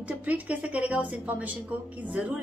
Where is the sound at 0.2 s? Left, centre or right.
Right.